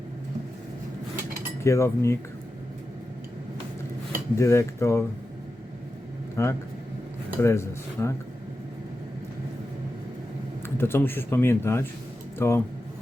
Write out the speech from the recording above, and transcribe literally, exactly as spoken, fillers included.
Kierownik, dyrektor, tak? Prezes, tak? To, co musisz pamiętać, to